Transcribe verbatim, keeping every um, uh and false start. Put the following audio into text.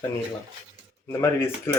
பண்ணிடலாம். இந்த மாதிரி விஸ்கில்.